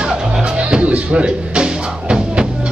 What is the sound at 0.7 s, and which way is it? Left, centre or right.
Music, right.